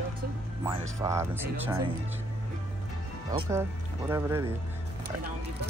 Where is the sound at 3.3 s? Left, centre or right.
Centre.